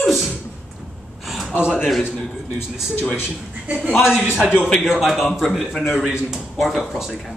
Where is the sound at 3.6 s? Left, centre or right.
Right.